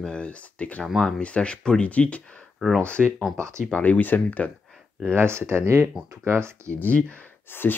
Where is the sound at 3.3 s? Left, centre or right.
Right.